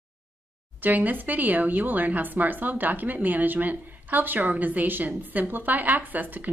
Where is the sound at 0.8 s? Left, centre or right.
Right.